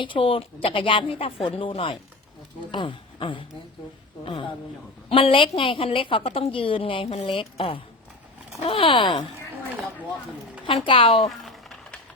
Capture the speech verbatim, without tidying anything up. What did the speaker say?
โชว์จักรยานให้ตาฝนดูหน่อย อ่าอ่า อ่า มันเล็กไงคันเล็กเขาก็ต้องยืนไงมันเล็กเออ อ่า คันเก่า